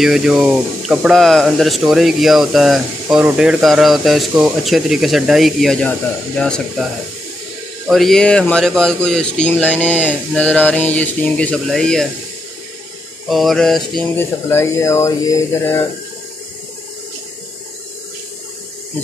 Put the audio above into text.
ये जो कपड़ा अंदर स्टोरेज किया होता है और रोटेट कर रहा होता है, इसको अच्छे तरीके से डाई किया जा सकता है। और ये हमारे पास कुछ स्टीम लाइनें नज़र आ रही हैं, ये स्टीम की सप्लाई है और स्टीम की सप्लाई है। और ये इधर।